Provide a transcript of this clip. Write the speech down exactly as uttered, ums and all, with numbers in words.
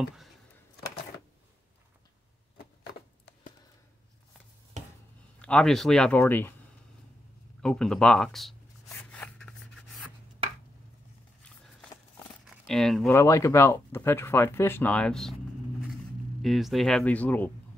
Obviously, I've already opened the box. And what I like about the Petrified Fish knives is they have these little